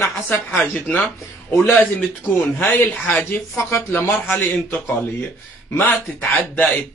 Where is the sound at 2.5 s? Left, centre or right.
Left.